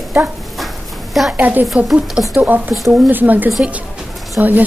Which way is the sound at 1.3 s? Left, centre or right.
Right.